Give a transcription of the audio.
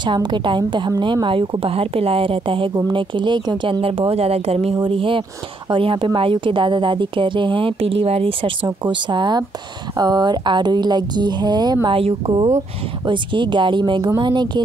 शाम के टाइम पे हमने मायू को बाहर पे लाया रहता है घूमने के लिए, क्योंकि अंदर बहुत ज़्यादा गर्मी हो रही है। और यहाँ पे मायू के दादा दादी कर रहे हैं पीली वाली सरसों को साफ, और आरोही लगी है मायू को उसकी गाड़ी में घुमाने के।